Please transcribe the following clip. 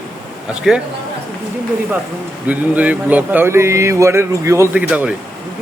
আজকে? 2 দিন ধরে বাথরুম। 2 দিন ধরে ব্লক। তাহলে এই ওয়ার্ডের রুগী হলতে কিতা করে?